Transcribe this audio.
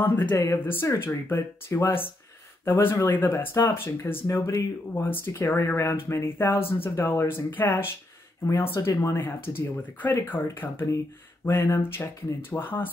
On the day of the surgery. But to us, that wasn't really the best option because nobody wants to carry around many thousands of dollars in cash. And we also didn't want to have to deal with a credit card company when I'm checking into a hospital.